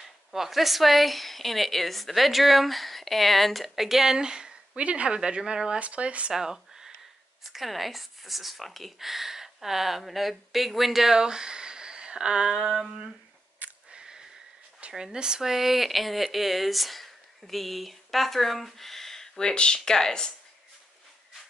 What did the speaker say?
Walk this way, and it is the bedroom. And again, we didn't have a bedroom at our last place, so it's kind of nice. This is funky. Another big window. Turn this way, and it is the bathroom, which, guys,